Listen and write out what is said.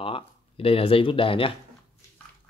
Đó, thì đây là dây rút đề nhé.